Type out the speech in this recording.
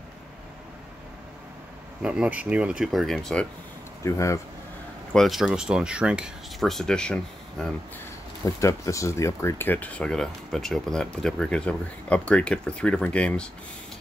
Not much new on the two-player game side. Do have Twilight Struggle still in shrink. It's the first edition. Picked up, this is the upgrade kit, so I gotta eventually open that. Put the upgrade kit for three different games.